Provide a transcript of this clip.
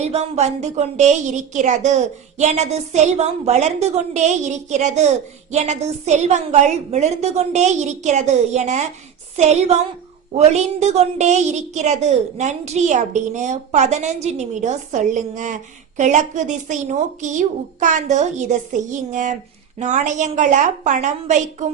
செல்வம் வந்து கொண்டே இருக்கிறது, எனது செல்வம் வளர்ந்து கொண்டே இருக்கிறது, எனது செல்வங்கள் மிளிர்ந்து கொண்டே இருக்கிறது என செல்வம் ஒளிந்து கொண்டே இருக்கிறது, நன்றி அப்படின்னு 15 நிமிடம் சொல்லுங்க. கிழக்கு திசை நோக்கி உட்கார்ந்து இதை செய்யுங்க. நாணயங்களை பணம் வைக்கும்.